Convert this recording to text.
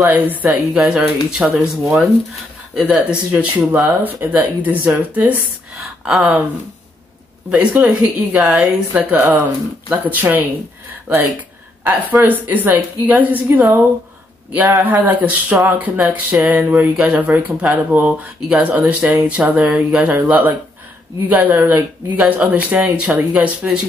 Realize that you guys are each other's one, that this is your true love, and that you deserve this. But it's gonna hit you guys like a train. Like, at first, it's like you guys just, you know, yeah, have like a strong connection where you guys are very compatible. You guys understand each other. You guys are like, you guys understand each other. You guys finish.